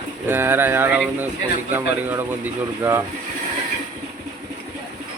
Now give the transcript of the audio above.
നേരെ അയാൾ അവിടുന്ന് പൊന്തിക്കാൻ പറയും, അവിടെ പൊന്തിച്ചു കൊടുക്കുക.